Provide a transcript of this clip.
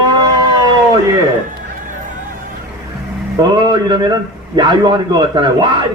예. 이러면은 야유하는 것 같잖아요. 와.